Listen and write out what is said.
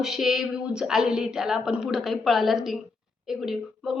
900 views आलेले त्याला, पण पुढं काही पळालाच नाही एक व्हिडिओ. मग.